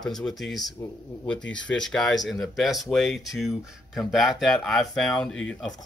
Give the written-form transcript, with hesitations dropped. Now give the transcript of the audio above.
With these fish, guys, and the best way to combat that, I've found, of